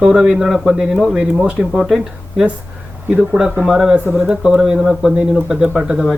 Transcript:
ಕೌರವೇಂದ್ರನ ಕೊಂದೆ ನೀನು, very most important. S, ಇದು ಕೂಡ ಕುಮಾರವ್ಯಾಸ ಬರೆದ ಕೌರವೇಂದ್ರನ ಕೊಂದೆ ನೀನು ಪದ್ಯಪಾಠದ.